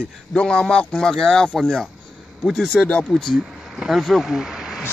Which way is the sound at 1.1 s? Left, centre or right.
Centre.